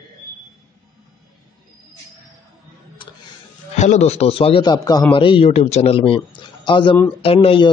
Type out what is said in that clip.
Hello दोस्तों, स्वागत है आपका हमारे यूट्यूब चैनल में। आज हम NIOS।